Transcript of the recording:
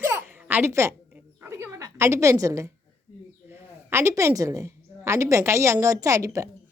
அடிப்பேன், அடிப்பேன்னு சொல்லு, அடிப்பேன்னு சொல்லு, அடிப்பேன். கையை அங்கே வச்சு அடிப்பேன்.